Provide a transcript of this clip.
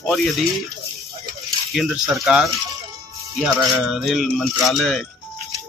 और यदि केंद्र सरकार या रेल मंत्रालय।